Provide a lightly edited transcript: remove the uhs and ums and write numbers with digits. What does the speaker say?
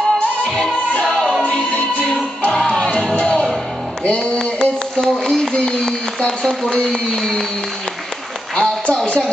It's so easy to fall in love. Yeah, it's so easy，掌声鼓励。好，照相。